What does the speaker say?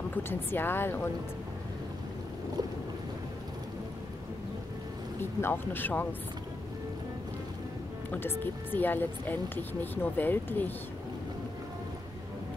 Potenzial und bieten auch eine Chance. Und es gibt sie ja letztendlich nicht nur weltlich.